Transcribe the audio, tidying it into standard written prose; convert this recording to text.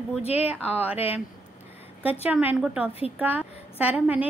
खरबूजे और कच्चा मैंगो टॉफ़ी का सारा मैंने।